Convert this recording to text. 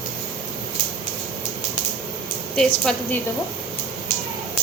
তেজপাতা দিয়ে দেবো।